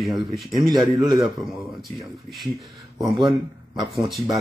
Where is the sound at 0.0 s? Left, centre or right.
Centre.